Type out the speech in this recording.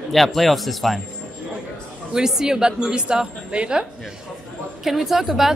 Yeah, playoffs is fine. We'll see about Movistar later. Yeah. Can we talk about